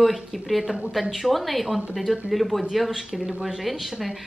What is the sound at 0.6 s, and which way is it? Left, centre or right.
Speech, centre.